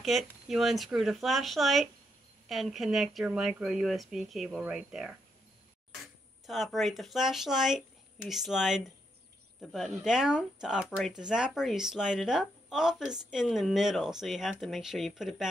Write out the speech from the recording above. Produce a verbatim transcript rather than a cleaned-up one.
You unscrew the flashlight and connect your micro U S B cable right there. To operate the flashlight, you slide the button down. To operate the zapper, you slide it up. Off is in the middle, so you have to make sure you put it back.